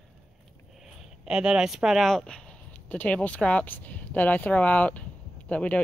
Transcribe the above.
And then I spread out the table scraps that I throw out that we don't